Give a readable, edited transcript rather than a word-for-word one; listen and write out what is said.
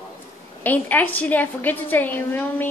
And actually, I forget to tell you, Realme.